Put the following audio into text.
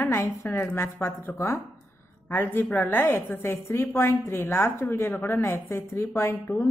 Ninth standard maths பார்த்துட்ருக்கோம். அல்ஜிப்ராவில் exercise 3.3. Last வீடியோவில் கூட நான் எக்ஸசைஸ் 3.2.